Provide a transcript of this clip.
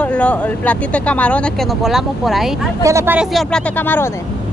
El platito de camarones que nos volamos por ahí. ¿Qué le pareció el plato de camarones?